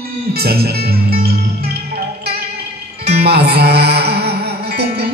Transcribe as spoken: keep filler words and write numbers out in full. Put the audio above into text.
Trần mà già.